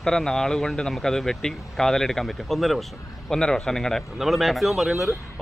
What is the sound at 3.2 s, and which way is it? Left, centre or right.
Speech, centre.